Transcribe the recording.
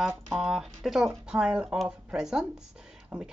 Have our little pile of presents, and we